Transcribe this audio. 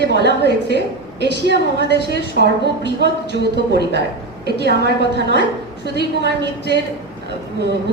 বলা হয়েছে এশিয়া মহাদেশের সর্ববৃহৎ যৌথ পরিবার। এটি আমার কথা নয়, সুধীর কুমার মিত্রের।